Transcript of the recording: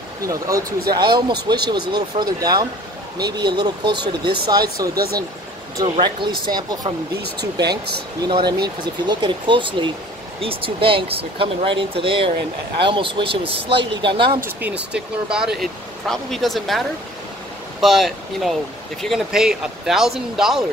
You know, the O2 is there. I almost wish it was a little further down, maybe a little closer to this side so it doesn't directly sample from these two banks. You know what I mean? Because if you look at it closely, these two banks are coming right into there, and I almost wish it was slightly down. Now I'm just being a stickler about it. It probably doesn't matter, but you know, if you're going to pay $1,000